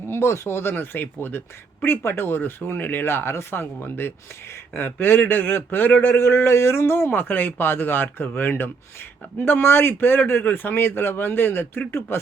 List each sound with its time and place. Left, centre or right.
0.1 s a man's voice: left